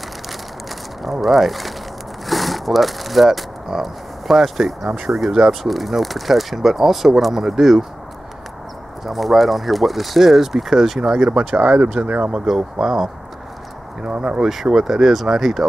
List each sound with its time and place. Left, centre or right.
1.2 s speech: centre
9.0 s speech: centre
11.1 s speech: right
12.3 s speech: centre
14.0 s speech: right
14.4 s speech: centre